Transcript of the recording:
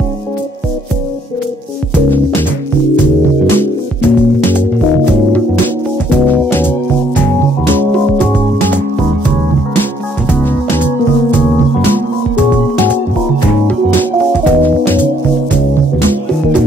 (no speech)